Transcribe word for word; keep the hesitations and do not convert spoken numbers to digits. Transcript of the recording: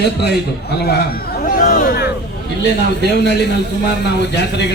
ಕ್ಷೇತ್ರ ಇದು ಅಲ್ವಾ? ಇಲ್ಲಿ ನಾವು ದೇವನಹಳ್ಳಿನಲ್ಲಿ ಸುಮಾರು ನಾವು ಜಾತ್ರೆಗಳು.